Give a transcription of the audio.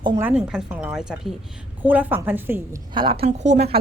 องค์ละ 1,200จ้ะพี่ คู่ละ2,400ถ้ารับทั้งคู่ไหมคะ